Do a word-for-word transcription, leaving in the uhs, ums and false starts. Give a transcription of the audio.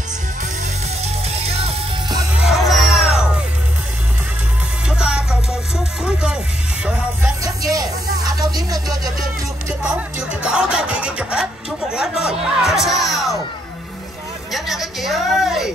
Không nào. Chúng ta còn một phút cuối cùng. Đội hồng đang rất nhẹ. Anh áo tím đang chơi trò chơi trượt trên bóng, trượt trên cỏ. Các chị kia chụp hết, chúng một hết rồi. Không sao. Nhanh nha các chị ơi.